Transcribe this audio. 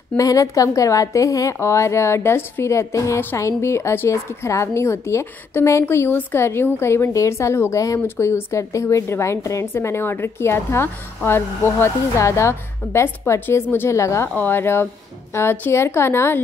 मेहनत कम करवाते हैं और डस्ट फ्री रहते हैं, शाइन भी चेयर्स की ख़राब नहीं होती है। तो मैं इनको यूज़ कर रही हूँ, करीबन 1.5 साल हो गए हैं मुझको यूज़ करते हुए। डिवाइन ट्रेंड से मैंने ऑर्डर किया था और बहुत ही ज़्यादा बेस्ट परचेज़ मुझे लगा। और चेयर का ना